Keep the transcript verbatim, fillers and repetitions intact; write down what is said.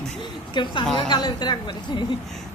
কেউ পানিও গালের ভিতরে একবারে।